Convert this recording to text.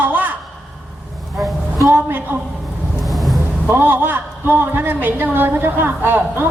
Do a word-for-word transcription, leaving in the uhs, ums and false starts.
บอกว่า ตัวเหม็นโอ้ ผมบอกว่าตัวของฉันเนี่ยเหม็นจังเลยพระเจ้าค่ะ เออ เออ